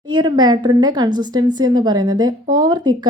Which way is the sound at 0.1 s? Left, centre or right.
Centre.